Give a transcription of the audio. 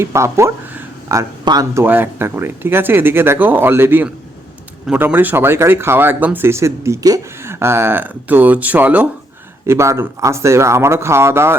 পাঁপড় আর পান্তুয়া একটা করে, ঠিক আছে। এদিকে দেখো অলরেডি মোটামুটি সবাইকারই খাওয়া একদম শেষের দিকে। তো চলো এবার আস্তে, এবার আমারও খাওয়া দাওয়া।